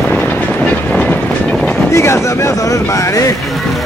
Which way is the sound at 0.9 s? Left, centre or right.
Left.